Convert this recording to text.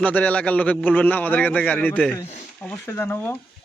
আপনাদের এলাকার লোকে বলবেন না আমাদের এখান থেকে গাড়ি নিতে? অবশ্যই জানাবো।